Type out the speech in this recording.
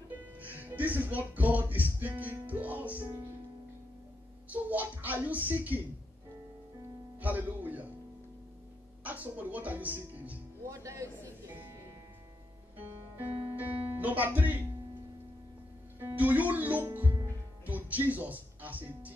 This is what God is speaking to us. So what are you seeking? Hallelujah. Ask somebody, what are you seeking? What are you seeking? Number three, do you look to Jesus as a teacher?